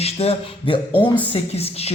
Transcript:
Ve 18 kişi.